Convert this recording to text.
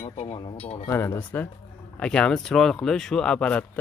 Tomonlama xudo xohlasa. Mana do'stlar, akamiz chiroyli qilib shu apparatda.